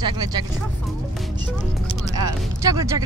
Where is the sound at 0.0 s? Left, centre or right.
Centre.